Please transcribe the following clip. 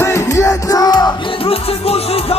Jedna! Zróbcie głośniej.